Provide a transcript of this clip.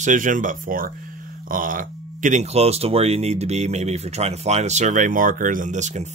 Precision, but for getting close to where you need to be. Maybe if you're trying to find a survey marker, then this can